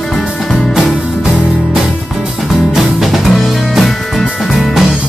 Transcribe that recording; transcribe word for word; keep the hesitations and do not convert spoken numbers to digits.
(no speech)